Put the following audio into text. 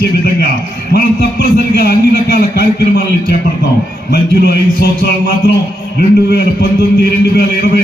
విధంగా మనం తప్పనిసరిగా అన్ని రకాల కార్యక్రమాలను చేపడతాం. మధ్యలో 5 సంవత్సరాలు మాత్రం 2019, 2020.